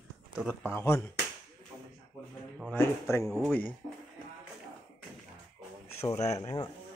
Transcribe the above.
Turut pawon. Mulai pring kuwi. Sore kok.